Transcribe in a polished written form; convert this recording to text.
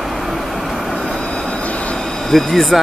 The design.